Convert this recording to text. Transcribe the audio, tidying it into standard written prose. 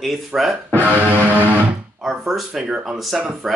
8th fret, our first finger on the 7th fret.